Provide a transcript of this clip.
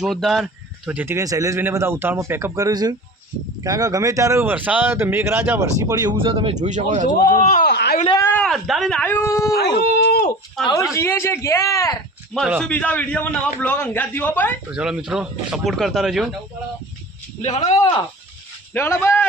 જોરદાર. તો જેથી કરીને શૈલેષભાઈને બધા ઉતાવળમાં પેકઅપ કર્યું છે, કારણ કે ગમે ત્યારે વરસાદ મેઘરાજા વરસી પડી એવું છે, તમે જોઈ શકો છો આજુબાજુ. આવ્યું લે, ધારીને આવ્યું. આવું જઈએ છે ઘેર. મળશું બીજા વિડીયોમાં નવા બ્લોગ અંગાતી હો ભાઈ. તો ચલો મિત્રો, સપોર્ટ કરતા રહેજો. લે હલો, લે હલો ભાઈ.